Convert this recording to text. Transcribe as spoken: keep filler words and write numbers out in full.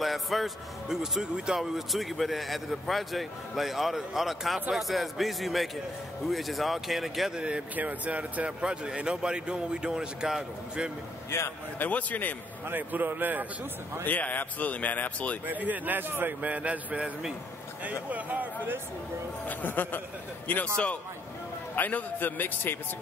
At first, we was tweaking. We thought we was tweaking, but then after the project, like all the all the complex ass beats we making, we it just all came together and it became a ten out of ten project. Ain't nobody doing what we doing in Chicago. You feel me? Yeah. And what's your name? My name Pluto Nash. Yeah, absolutely, man. Absolutely. Man, if you hit Nash Effect, man, Nash Effect, that's me. Hey, you went hard for this one, bro. You know, so I know that the mixtape is.